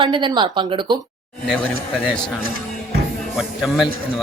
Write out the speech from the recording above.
പണ്ഡിതന്മാർ പങ്കെടുക്കും. ഒരു പ്രദേശമാണ് പൊറ്റമ്മൽ എന്ന്.